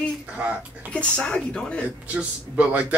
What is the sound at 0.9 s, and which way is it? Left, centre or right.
Speech, centre.